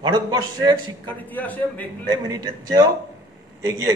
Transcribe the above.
ভারতবর্ষের শিক্ষার ইতিহাসে মেকলে মিনিটের চেয়েও এগিয়ে।